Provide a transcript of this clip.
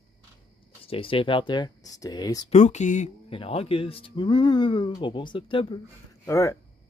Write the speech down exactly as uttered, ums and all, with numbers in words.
Stay safe out there. Stay spooky in August. Ooh, almost September. All right.